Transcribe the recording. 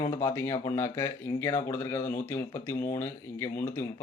வந்து பார்த்தீங்க அப்படின்னாக்க இங்கே நான் கொடுத்துருக்கிறது 133, இங்கே 330.